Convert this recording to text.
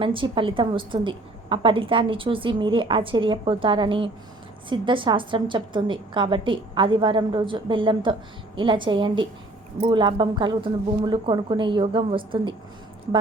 మంచి ఫలితం వస్తుంది. ఆ ఫలితాన్ని చూసి మీరే ఆశ్చర్యపోతారని సిద్ధశాస్త్రం చెప్తుంది. కాబట్టి ఆదివారం రోజు బెల్లంతో ఇలా చేయండి, భూలాభం కలుగుతుంది, భూములు కొనుక్కునే యోగం వస్తుంది.